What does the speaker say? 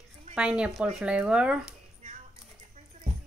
Pineapple flavor.